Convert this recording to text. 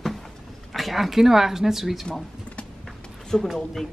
Ach ja, een kinderwagen is net zoiets, man. Dat is ook een old ding.